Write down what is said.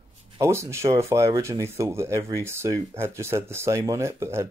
I wasn't sure if I originally thought that every suit had just had the same on it, but had